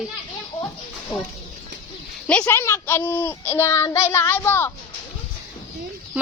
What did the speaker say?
ໂອ້ ໃນໃສໝາກອັນນັ້ນໄດ້ຫຼາຍບໍ່?